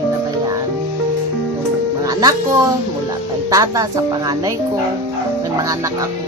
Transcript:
Pinabayaan. Yung mga anak ko, mula kay tata, sa panganay ko, may mga anak ako.